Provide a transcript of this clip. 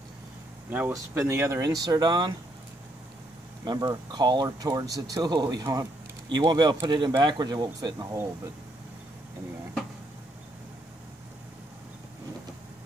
Now we'll spin the other insert on. Remember, collar towards the tool. You won't be able to put it in backwards, it won't fit in the hole, but anyway.